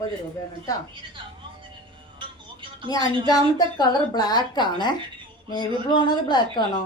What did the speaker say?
രൂപയാണ് കേട്ടോ. ഇനി അഞ്ചാമത്തെ കളർ ബ്ലാക്ക് ആണ്. നേവി ബ്ലൂ ആണോ അത് ബ്ലാക്ക് ആണോ?